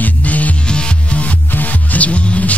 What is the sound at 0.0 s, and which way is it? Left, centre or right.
Music, left.